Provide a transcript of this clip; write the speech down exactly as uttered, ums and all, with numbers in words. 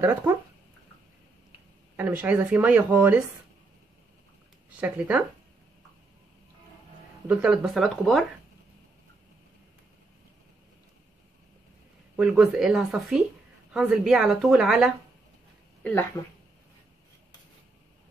حضراتكم أنا مش عايزه فيه مية خالص بالشكل ده. دول ثلاث بصلات كبار، والجزء اللي هصفيه هنزل بيه على طول على اللحمة.